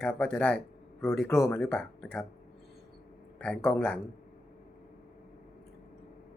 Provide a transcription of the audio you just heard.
ครับว่าจะได้โรดิโกมาหรือเปล่านะครับ แผงกองหลัง